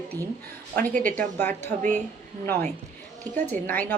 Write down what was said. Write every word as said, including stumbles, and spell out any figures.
তিন, অনেকের date of birth হবে নয়, ঠিক আছে, নাইন।